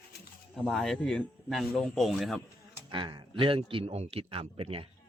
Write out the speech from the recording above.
สบายครับพี่นั่งโล่งโปร่งเลยครับ เรื่องกินองกินอ่ำเป็นไง?